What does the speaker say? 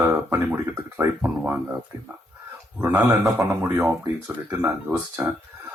பண்ணி முடிக்கிறதுக்கு ட்ரை பண்ணுவாங்க அப்படின்னா. ஒரு நாள் என்ன பண்ண முடியும் அப்படின்னு சொல்லிட்டு நான் யோசித்தேன்.